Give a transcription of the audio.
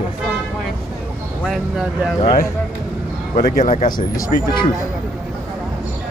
All right? But again, like I said, you speak the truth.